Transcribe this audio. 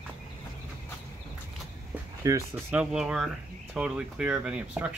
Here's the snowblower, totally clear of any obstruction.